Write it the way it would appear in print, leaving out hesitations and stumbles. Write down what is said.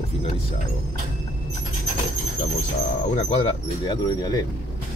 Finalizado. Estamos a una cuadra del Teatro de Alem.